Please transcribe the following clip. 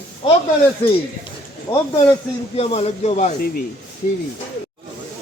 79, 79 રૂપિયામાં લખજો ભાઈ. સીવી. સીવી.